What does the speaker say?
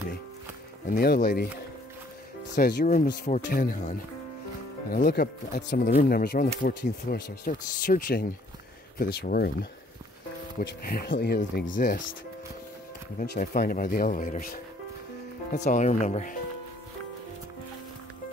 And the other lady says, "Your room is 410, hon." And I look up at some of the room numbers. We're on the 14th floor, so I start searching for this room, which apparently doesn't exist. Eventually I find it by the elevators. That's all I remember.